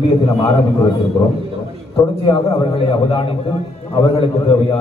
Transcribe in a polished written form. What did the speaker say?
தினம் ஆரம்பித்து வைத்திருக்கிறோம். தொடர்ச்சியாக அவர்களை அவதானித்து அவர்களுக்கு தேவையான.